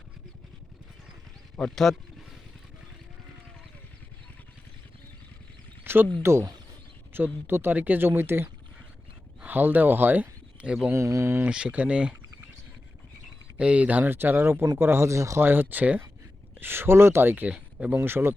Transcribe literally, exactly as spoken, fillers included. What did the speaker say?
অর্থাৎ চোদ্দো চোদ্দো তারিখে জমিতে হাল দেওয়া হয় এবং সেখানে এই ধানের চারা রোপণ করা হয় হচ্ছে ষোলো তারিখে এবং ষোলো।